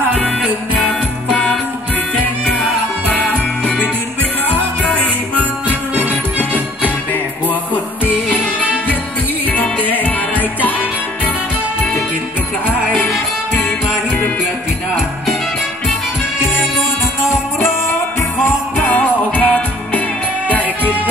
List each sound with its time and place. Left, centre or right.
0.1 s music: centre
3.1 s music: left
9.5 s music: left
13.5 s music: left
18.8 s music: left